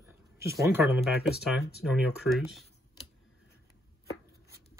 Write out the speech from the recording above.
Just one card on the back this time. It's an Oneil Cruz.